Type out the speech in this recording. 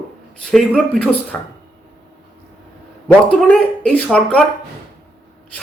সেইগুলোর পীঠস্থান। বর্তমানে এই সরকার।